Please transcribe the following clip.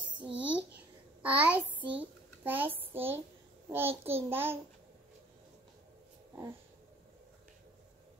C I C P C.